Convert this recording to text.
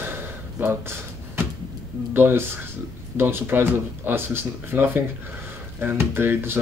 But Donetsk don't surprise us with nothing, and they deserve.